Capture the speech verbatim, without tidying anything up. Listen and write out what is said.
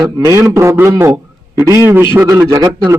Main problem ಇಡೀ ವಿಶ್ವದಲ್ಲಿ, ಜಗತ್ತಿನಲ್ಲಿ.